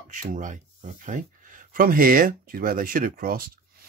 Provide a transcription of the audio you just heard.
Ray. Okay, from here, which is where they should have crossed,